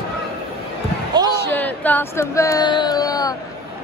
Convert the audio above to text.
Oh! Shit, Aston Villa!